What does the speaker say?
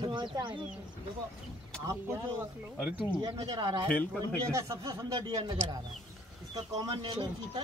बहुत आ रहे हैं। देखो आपको जो अरे तू डियर नजर आ रहा है, खेल कर इंडिया का सबसे सुंदर डियर नजर आ रहा है। इसका कॉमन नेम है चीतल।